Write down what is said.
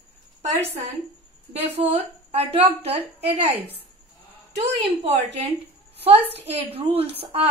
Person before a doctor arrives. Two important first aid rules.